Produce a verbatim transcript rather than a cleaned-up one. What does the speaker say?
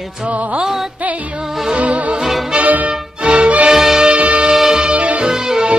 좋대요.